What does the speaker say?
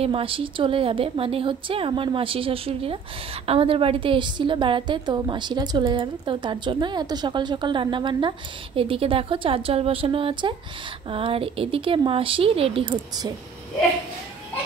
মাসি চলে যাবে, মানে হচ্ছে আমার মাসি শাশুড়িরা আমাদের বাড়িতে এসেছিলো বেড়াতে, তো মাসিরা চলে যাবে, তো তার জন্যই এত সকাল সকাল রান্নাবান্না। এদিকে দেখো চার জল বসানো আছে, আর এদিকে মাসি রেডি হচ্ছে।